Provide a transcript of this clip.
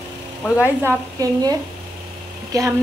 और गाइस आप कहेंगे कि हम।